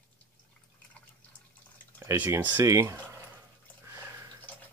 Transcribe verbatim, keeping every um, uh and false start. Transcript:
As you can see,